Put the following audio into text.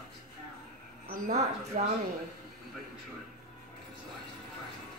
I'm not Johnny.